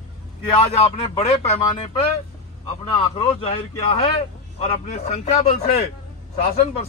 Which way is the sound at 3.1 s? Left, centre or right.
Centre.